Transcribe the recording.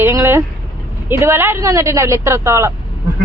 ഞങ്ങള് ഇതുപോലെ ആരും തന്നിട്ടുണ്ടാവില്ല ഇത്രത്തോളം.